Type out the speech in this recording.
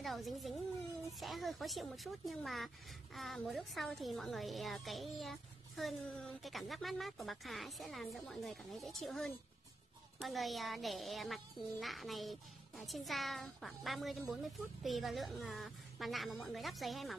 Đầu dính dính sẽ hơi khó chịu một chút, nhưng mà một lúc sau thì mọi người cái cảm giác mát mát của bạc hà sẽ làm cho mọi người cảm thấy dễ chịu hơn. Mọi người để mặt nạ này trên da khoảng 30 đến 40 phút tùy vào lượng mặt nạ mà mọi người đắp dày hay mỏng.